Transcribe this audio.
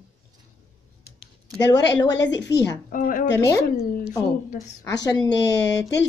ده الورق اللي هو لازق فيها. آه اوعوا تمام. تقصوا الفوم نفسه عشان تلزق.